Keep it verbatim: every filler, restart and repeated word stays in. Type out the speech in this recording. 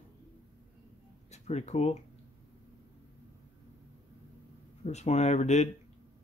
It's pretty cool. First one I ever did.